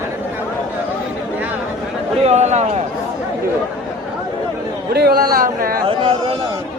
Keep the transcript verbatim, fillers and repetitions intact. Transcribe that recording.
முடி எவ்வளோ ஆகும்? முடி எவ்வளோ ஆகுங்க?